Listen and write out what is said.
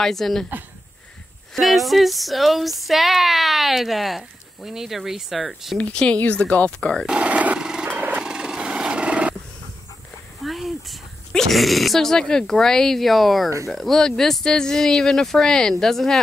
This is so sad. We need to research. You can't use the golf cart. What? This looks like a graveyard. Look, this isn't even a friend. Doesn't have.